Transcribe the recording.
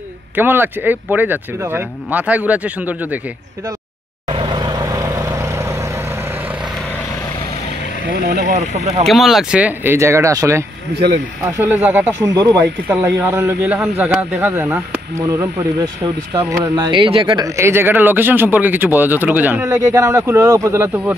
কেমন লাগছে? এই পড়ে যাচ্ছে বেচারা। মাথায় ঘুরাচ্ছে সৌন্দর্য দেখে। কেমন লাগছে এই জায়গাটা আসলে? আসলে জায়গাটা সুন্দরও ভাই, কিতার লাগি কারণ লাগি এলাখান জায়গা দেখা যায় না, মনোরম পরিবেশ, কেউ ডিস্টার্ব করে না। এই জায়গাটা লোকেশন সম্পর্কে কিছু বলো, যতটুকু জানো। লাগে এখানে আমরা কুলাউড়া উপজেলাতে।